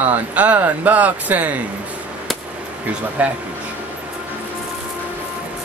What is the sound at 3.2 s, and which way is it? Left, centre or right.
Speech, right.